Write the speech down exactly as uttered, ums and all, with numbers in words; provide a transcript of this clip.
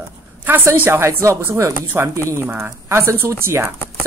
它生小孩之后不是会有遗传变异吗？它生出甲。